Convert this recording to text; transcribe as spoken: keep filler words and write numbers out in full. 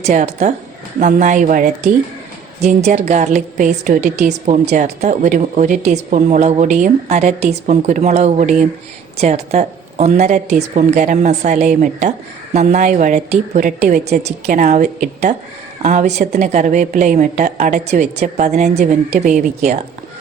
ചേർത്ത് നന്നായി വഴറ്റി ginger garlic paste ഒരു ടീസ്പൂൺ ചേർത്ത് ഒരു ഒരു ടീസ്പൂൺ മുളക് പൊടിയും അര ടീസ്പൂൺ കുരുമുളക് പൊടിയും ചേർത്ത് ഒന്നര ടീസ്പൂൺ ഗരം മസാലയും ഇട്ട് നന്നായി വഴറ്റി പുരട്ടി വെച്ച ചിക്കൻ ആവ ഇട്ട് ആവശ്യത്തിന് കറിവേപ്പിലയും ഇട്ട് അടച്ചു വെച്ച് പതിനഞ്ച് മിനിറ്റ് വേവിക്കുക.